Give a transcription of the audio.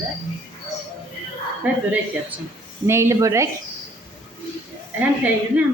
Ve börek yapacağım. Neyli börek? Hem peynirli hem